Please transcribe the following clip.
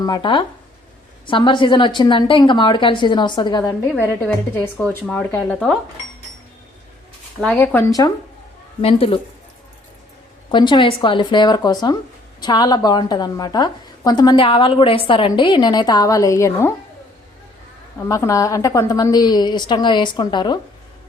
అనమాట. Summer season వచ్చిందంటే ఇంకా మామిడికాయల సీజన్ వస్తుంది కదండి. వెరైటీ వెరైటీ చేసుకోవచ్చు మామిడికాయలతో. అలాగే కొంచెం మెంతులు కొంచెం వేసుకోవాలి ఫ్లేవర్ కోసం, చాలా బాగుంటుంది అనమాట. కొంతమంది ఆవాలు కూడా వేస్తారండి, నేనైతే ఆవాలు వేయను. మాకు అంటే కొంతమంది ఇష్టంగా వేసుకుంటారు.